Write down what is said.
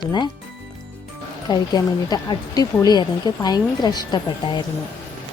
കഴിക്കാൻ വേണ്ടിയിട്ട് അടിപൊളിയായിരുന്നു. എനിക്ക് ഭയങ്കര ഇഷ്ടപ്പെട്ടായിരുന്നു.